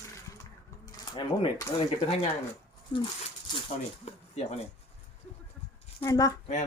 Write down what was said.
แม่นมุมนี่แล้วนี่ก็เป็นทางย่างนี่ อืม เอานี่เสียบเขานี่ แม่นบ่ แม่น.